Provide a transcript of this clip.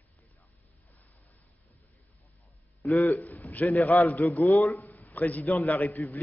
Le général de Gaulle, président de la République.